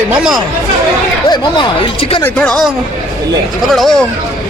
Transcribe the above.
ಮಾಮ, ಏ ಮಾಮ, ಇಲ್ಲಿ ಚಿಕನ್ ಐತೆ ನೋಡ, ತಗೊಳ್ಳೋ.